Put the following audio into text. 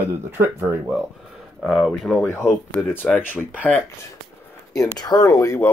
The trip very well. We can only hope that it's actually packed internally. Well.